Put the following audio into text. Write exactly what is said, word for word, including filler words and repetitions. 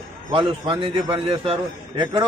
వాళ్ళు స్పందించి పనిచేస్తారు. ఎక్కడో.